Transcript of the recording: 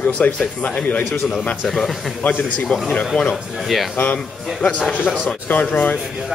Your save state from that emulator is another matter, but I didn't see what, you know, why not? Yeah. Let's sign SkyDrive.